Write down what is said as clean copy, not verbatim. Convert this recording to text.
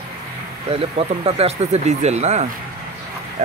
তাহলে প্রথমটাতে আসতেছে ডিজেল না?